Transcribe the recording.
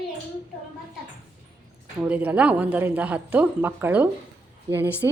8, 9. ನೋಡಿದ್ರಲ್ಲ, 1ರಿಂದ 10 ಮಕ್ಕಳು ಎಣಿಸಿ.